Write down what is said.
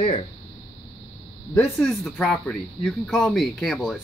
Here. This is the property. You can call me, Campbell, at